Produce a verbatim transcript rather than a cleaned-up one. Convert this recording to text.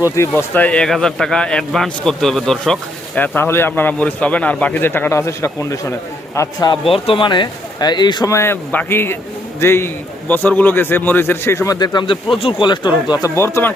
প্রতি বস্তায় এক হাজার টাকা অ্যাডভান্স করতে হবে দর্শক, আহ, তাহলে আপনারা মরিচ পাবেন। আর বাকি যে টাকাটা আছে সেটা কন্ডিশনে। আচ্ছা, বর্তমানে আহ, এই সময় বাকি যেই বছরগুলো গেছে মরিচের, সেই সময় দেখতাম যে প্রচুর কোলেস্টোর হতো। আচ্ছা, বর্তমান।